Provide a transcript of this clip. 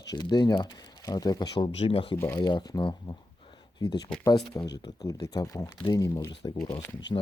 Czy dynia, ale to jakaś olbrzymia chyba, a jak no. Widać po pestkach, że to kurde kawał dyni może z tego urosnąć. No.